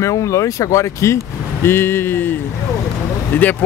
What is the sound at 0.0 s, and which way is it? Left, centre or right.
Speech, left.